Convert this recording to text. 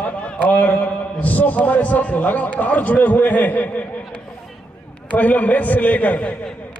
और जो हमारे साथ लगातार जुड़े हुए हैं पहले मैच से लेकर।